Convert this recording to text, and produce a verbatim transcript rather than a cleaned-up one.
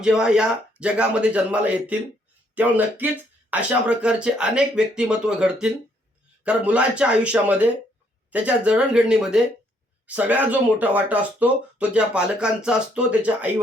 जेव्हा या जगामध्ये जन्माला येतील तेव्हा नक्कीच अशा प्रकारचे अनेक व्यक्तिमत्व घडतील. कारण मुलांच्या आयुष्यामध्ये, त्याच्या जडणघडणीमध्ये सगळ्यात जो मोठा वाटा असतो तो त्या पालकांचा असतो, त्याच्या आई.